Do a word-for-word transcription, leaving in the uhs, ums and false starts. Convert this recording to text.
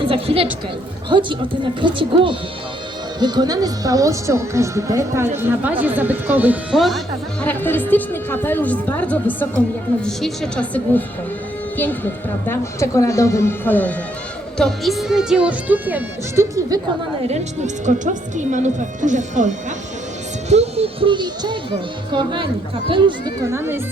Za chwileczkę. Chodzi o te nakrycie głowy. Wykonany z dbałością o każdy detal, na bazie zabytkowych form, charakterystyczny kapelusz z bardzo wysoką, jak na dzisiejsze czasy, główką. Piękny, prawda? W czekoladowym kolorze. To istne dzieło sztuki, sztuki wykonane ręcznie w skoczowskiej manufakturze Polka z puchu króliczego. Kochani, kapelusz wykonany z